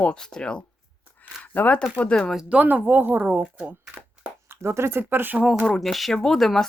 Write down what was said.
Обстріл. Давайте подивимось. До Нового року. До 31 грудня ще буде.